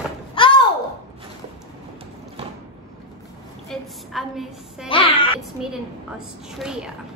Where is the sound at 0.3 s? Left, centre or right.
Centre.